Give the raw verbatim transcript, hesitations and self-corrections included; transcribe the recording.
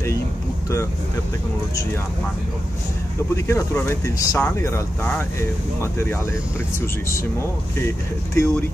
È input per tecnologia Mangrove. Dopodiché naturalmente il sale in realtà è un materiale preziosissimo che teoricamente